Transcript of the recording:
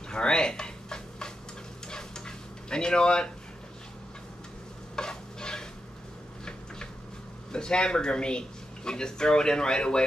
All right. And you know what? This hamburger meat, we just throw it in right away.